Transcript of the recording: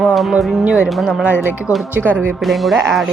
മുരിഞ്ഞ് വരുമ്പോൾ നമ്മൾ അതിലേക്ക് കുറച്ച് കറിവേപ്പിലയും കൂടെ ആഡ്.